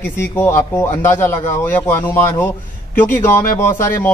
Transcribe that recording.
किसी को आपको अंदाजा लगा हो या कोई अनुमान हो, क्योंकि गांव में बहुत सारे।